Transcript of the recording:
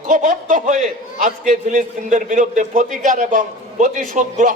ঐক্যবদ্ধ হয়ে আজকে ফিলিস্তিনদের বিরুদ্ধে প্রতিকার এবং প্রতিশোধ গ্রহণ।